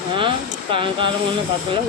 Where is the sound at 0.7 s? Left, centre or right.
Right.